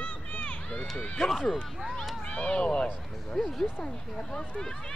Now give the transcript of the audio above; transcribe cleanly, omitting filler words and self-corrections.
Get it through. Get it through. Oh. Yeah, you signed me up last week.